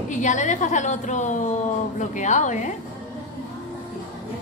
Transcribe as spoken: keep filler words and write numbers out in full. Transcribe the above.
Y ya le dejas al otro bloqueado, ¿eh?